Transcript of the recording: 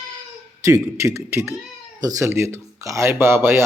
ठीक आहे, ठीक आहे, ठीक आहे. बरं, चल देतो. काय बाबा या.